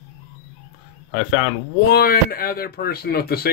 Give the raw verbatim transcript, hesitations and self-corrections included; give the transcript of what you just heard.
I found one other person with the same.